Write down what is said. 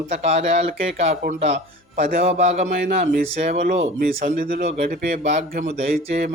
కార్యాలకే కాకుండా 10వ భాగమైన మీ సేవలో మీ సన్నిధిలో గడిపే భాగ్యము దయచేయమని.